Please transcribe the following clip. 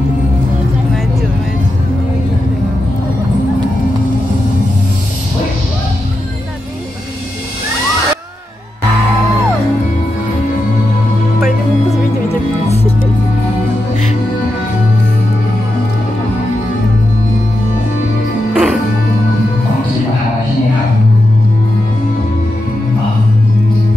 Merajuk, merajuk. Pada muka sebiji macam biji. คุณกีมาทำอะไรที่นี่ครับ